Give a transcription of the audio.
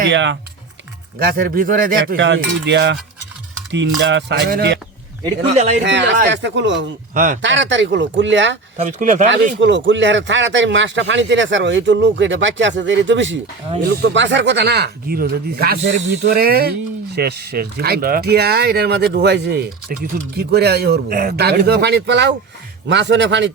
দিয়া। গাছের ভিতরে দেয়া। একটা, দুইটা, তিনটা, চারটা। এটি খুললে লাই, এটি খুললে হ্যাঁ, আস্তে আস্তে খুলো। হ্যাঁ। তাড়াতাড়ি খুলো, খুললিয়া। তাবিজ খুলে। তাবিজ খুলো, খুললে আরে তাড়াতাড়ি মাছটা পানিতে না স্যার। এই তো লোক, এটা বাচ্চা আছে, এটা তো বেশি, এই লোক তো বাঁচার কথা না। গিরো দিছি। গাছের ভিতরে শেষ শেষ জীবনটা। কাটিয়া এটার মধ্যে ঢুকাইছে। তে কিছু কি করে ইয়ে করবো? তাবিজ পানিত পালাও, মাছ হলে পানিত।